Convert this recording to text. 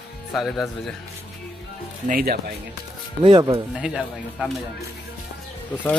10:30 बजे नहीं जा पाएंगे। नहीं जा पाएंगे, नहीं जा पाएंगे, शाम में जाएंगे। तो।